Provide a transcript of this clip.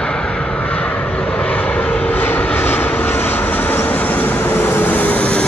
(no speech)